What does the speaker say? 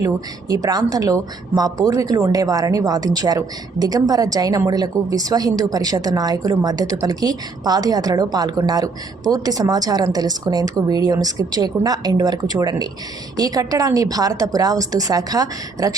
ఈ ప్రాంతంలో మా పూర్వీకులు ఉండేవారని వాదించారు. దిగంబర జైన మునులకు విశ్వ హిందూ పరిషత్ నాయకులు మద్దతు పలికి పాదయాత్రలో పాల్గొన్నారు. పూర్తి సమాచారం తెలుసుకునేందుకు వీడియోను స్కిప్ చేయకుండా ఎండ్ వరకు చూడండి. ఈ కట్టడాన్ని భారత పురావస్తు శాఖ